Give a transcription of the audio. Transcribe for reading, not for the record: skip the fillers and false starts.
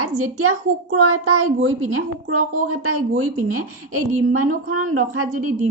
যেতিয়া শুক্ৰ এটাই গৈ পিনে, শুক্ৰকোষ এটাই গৈ পিনে এই ডিম্বাণুক্ষৰণ দশাত যদি।